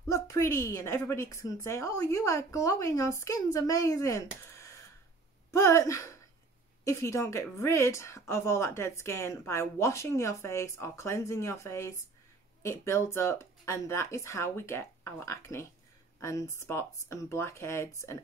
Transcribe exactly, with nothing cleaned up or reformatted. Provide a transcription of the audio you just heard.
Look pretty, and everybody can say, oh, you are glowing, your skin's amazing. But if you don't get rid of all that dead skin by washing your face or cleansing your face, it builds up, and that is how we get our acne and spots and blackheads and